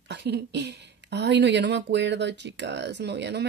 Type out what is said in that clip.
Ay, ay, no, ya no me acuerdo, chicas. No, ya no me